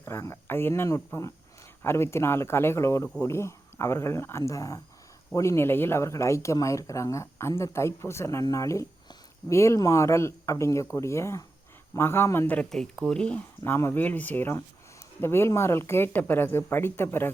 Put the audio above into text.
இருக்கிறாங்க. அது என்ன நுட்பம்? 64 கலைகளோடு கூடி அவர்கள் அந்த ஒளி நிலையில் அவர்கள் ஐக்கியமாக இருக்கிறாங்க. அந்த தைப்பூச நன்னாளில் வேல்மாறல் அப்படிங்கக்கூடிய மகா மந்திரத்தை கூறி நாம் வேள்வி செய்கிறோம். இந்த வேல்மாறல் கேட்ட பிறகு, படித்த பிறகு.